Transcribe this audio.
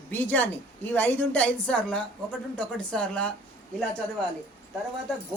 బీజాన్ని ఇవి 5 ఉంటే 5 సార్ల, 1 ఉంటే 1 సార్ల ఇలా చదవాలి. తర్వాత.